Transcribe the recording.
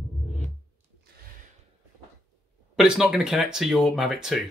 But it's not going to connect to your Mavic 2.